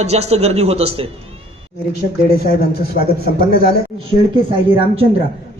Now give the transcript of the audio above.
जास्त गर्दी होत असते. निरीक्षक देडे साहेब यांचं स्वागत संपन्न झालं. शेळके सायली रामचंद्र.